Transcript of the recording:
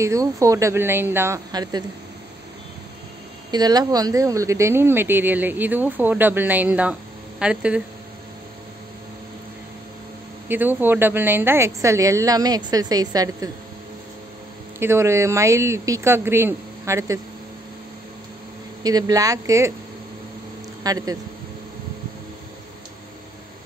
இதுவும் 499 தான். அடுத்தது இதெல்லாம் வந்து உங்களுக்கு டெனின் மெட்டீரியல். இதுவும் 499 தான். அடுத்தது இதுவும் 499 தான். எக்ஸல் எல்லாமே எக்ஸல் சைஸ். அடுத்தது இது ஒரு மைல் பீகா க்ரீன். அடுத்தது இது பிளாக்கு. அடுத்தது.